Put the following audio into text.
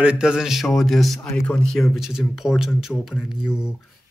But it doesn't show this icon here, which is important to open a new